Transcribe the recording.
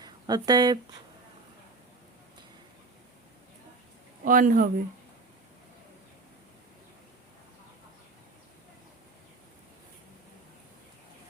অতএব 1 হবে।